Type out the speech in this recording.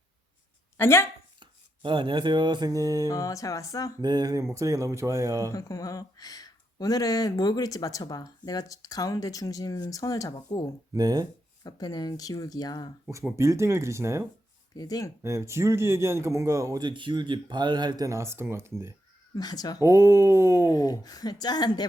안녕? 아, 안녕하세요, 선생님. 어, 잘 왔어? 네, 선생님 목소리가 너무 좋아요. 고마워. 오늘은 뭘 그릴지 맞춰봐. 내가 가운데 중심 선을 잡았고, 옆에는 기울기야. 혹시 뭐 빌딩을 그리시나요? 빌딩? 네, 기울기 얘기하니까 뭔가 어제 기울기 발 할 때 나왔었던 것 같은데. 맞아. 오, 짠, 내